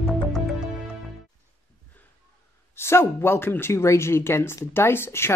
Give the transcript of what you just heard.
So, welcome to Raging Against the Dice.